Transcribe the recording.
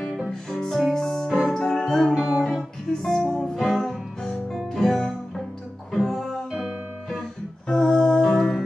Si c'est de l'amour qui s'en va, ou bien de quoi. Ah.